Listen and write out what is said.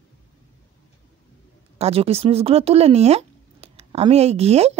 কাজু কিশমিশগুলো তুলে নিয়ে আমি এই ঘিয়ে।